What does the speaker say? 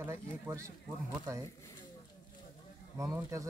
त्याला एक वर्ष पूर्ण होत आहे, म्हणून त्याचं.